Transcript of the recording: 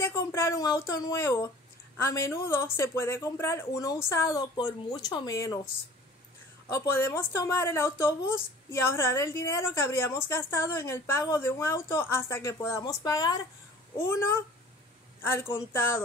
De comprar un auto nuevo, a menudo se puede comprar uno usado por mucho menos. O podemos tomar el autobús y ahorrar el dinero que habríamos gastado en el pago de un auto hasta que podamos pagar uno al contado.